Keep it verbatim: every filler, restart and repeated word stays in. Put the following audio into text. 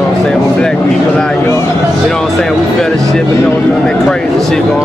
What I'm saying? When black people out here, you know what I'm saying, we fellowship and no none of that crazy shit going.